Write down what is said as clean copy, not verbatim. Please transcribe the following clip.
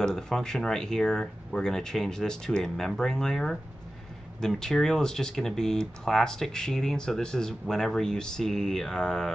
Go to the function right here. We're going to change this to a membrane layer. The material is just going to be plastic sheathing. So this is whenever you see